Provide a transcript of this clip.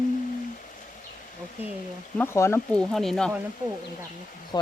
โอเคอยู่ มาขอน้ำปูเฮานี่เนาะ ขอน้ำปู่องค์ดำนี่ค่ะ ขอ